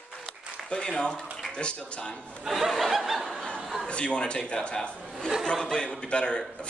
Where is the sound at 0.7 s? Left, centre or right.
Left.